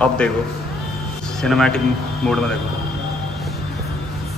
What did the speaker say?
अब देखो cinematic mode में देखो।